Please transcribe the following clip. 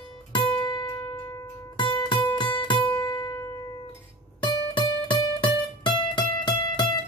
(no speech)